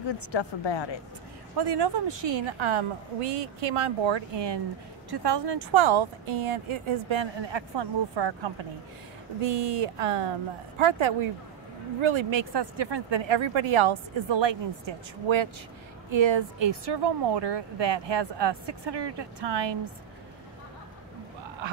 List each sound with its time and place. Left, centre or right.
0.3 s speech: left
1.6 s speech: right
9.4 s speech: right